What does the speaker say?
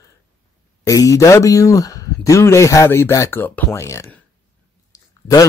AEW, do they have a backup plan? Doesn't